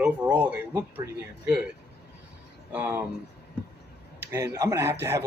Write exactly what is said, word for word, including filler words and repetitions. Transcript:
Overall, they look pretty damn good. Um, and I'm gonna have to have a